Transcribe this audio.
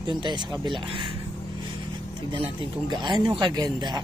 Doon tayo sa kabila. Tignan natin kung gaano kaganda.